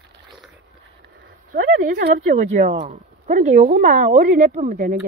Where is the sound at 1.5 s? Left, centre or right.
Right.